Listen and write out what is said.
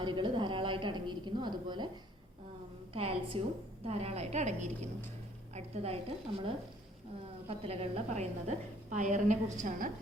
നാരുകൾ ധാരാളമായിട്ട് അടങ്ങിയിരിക്കുന്നു. അതുപോലെ കാൽസ്യവും ധാരാളമായിട്ട് അടങ്ങിയിരിക്കുന്നു. അടുത്തതായിട്ട് നമ്മൾ പത്തിലകളിൽ പറയുന്നത് പയറിനെ കുറിച്ചാണ്.